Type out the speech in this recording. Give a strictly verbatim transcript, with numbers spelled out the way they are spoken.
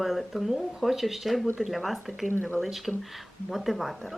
Тому хочу ще й бути для вас таким невеличким мотиватором.